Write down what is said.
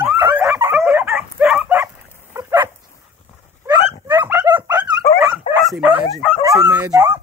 See Maggie. See Maggie.